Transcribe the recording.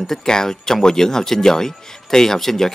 Tích cao trong bồi dưỡng học sinh giỏi, thi học sinh giỏi.